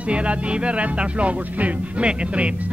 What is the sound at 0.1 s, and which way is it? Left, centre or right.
Music, right.